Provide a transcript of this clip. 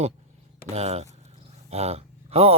นะ เฮา